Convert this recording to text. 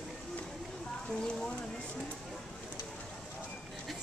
Do we need more on this one?